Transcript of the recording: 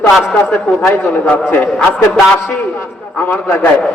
আস্তে আস্তে কোথায় চলে যাচ্ছে। আজকে দাসী আমার জায়গায়।